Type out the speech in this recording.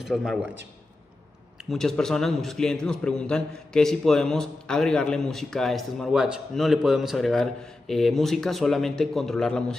Smartwatch. Muchas personas, muchos clientes nos preguntan que si podemos agregarle música a este smartwatch. No le podemos agregar música, solamente controlar la música.